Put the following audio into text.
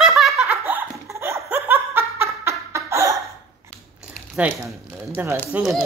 Зайка, давай, с улыбочкой.